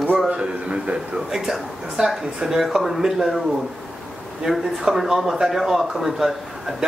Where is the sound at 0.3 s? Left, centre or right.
Right.